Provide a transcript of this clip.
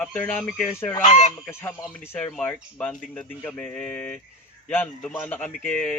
After namin kay Sir Ryan, magkasama kami ni Sir Mark, banding na din kami. Eh, yan, dumaan na kami kay